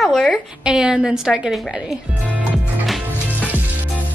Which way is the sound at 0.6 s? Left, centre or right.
Centre.